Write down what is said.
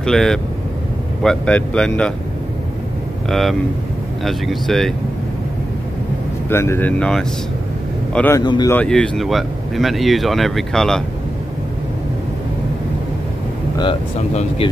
Clear wet bed blender. As you can see, it's blended in nice. I don't normally like using the wet. You're meant to use it on every colour. Sometimes it gives